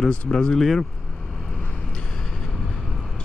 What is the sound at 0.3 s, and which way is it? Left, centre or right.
Speech, centre.